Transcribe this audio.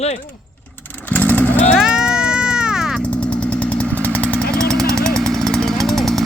เลย เออ